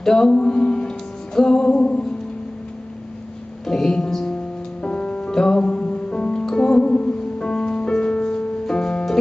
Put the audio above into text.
Don't go, please don't go.